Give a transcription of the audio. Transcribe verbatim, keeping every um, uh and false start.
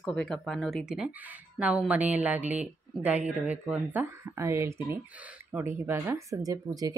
ಕೋಬೇಕಪ್ಪ ಅನ್ನೋ ರೀತಿಯೇ ನಾವು ಮನೆಯಲ್ಲಾಗಲಿ ಇದಾಗಿರಬೇಕು ಅಂತ ಹೇಳ್ತೀನಿ. ನೋಡಿ, ಇವಾಗ ಸಂಜೆ ಪೂಜೆಗೆ.